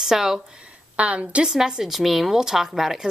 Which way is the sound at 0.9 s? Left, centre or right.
Right.